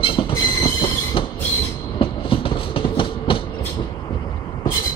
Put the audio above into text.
(no speech)